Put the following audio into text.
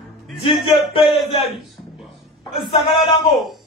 DJ PZ. Sakala Dango.